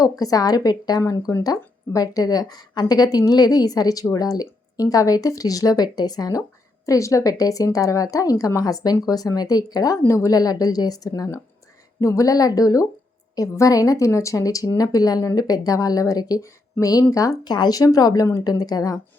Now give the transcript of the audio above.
ఒక్కసారి పెట్టామనుకుంటా, బట్ అంతగా తినలేదు. ఈసారి చూడాలి. ఇంకా అవైతే ఫ్రిడ్జ్లో పెట్టేశాను. ఫ్రిడ్జ్లో పెట్టేసిన తర్వాత ఇంకా మా హస్బెండ్ కోసం అయితే ఇక్కడ నువ్వుల లడ్డూలు చేస్తున్నాను. నువ్వుల లడ్డూలు ఎవరైనా తినొచ్చండి, చిన్న పిల్లల నుండి పెద్దవాళ్ళ వరకు. మెయిన్గా కాల్షియం ప్రాబ్లం ఉంటుంది కదా.